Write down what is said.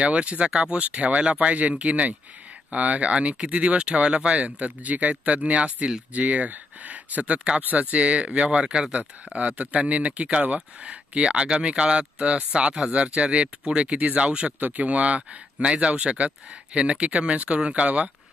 यावर्षीचा कापूस ठेवायला पाहिजे की नाही आणि किती दिवस ठेवायला पाहिजे, तर जी काही तज्ज्ञ असतील, जे सतत कापसाचे व्यवहार करतात, तर त्यांनी नक्की कळवा की आगामी काळात 7000च्या रेट पुढे किती जाऊ शकतो किंवा नाही जाऊ शकत, हे नक्की कमेंट्स करून कळवा.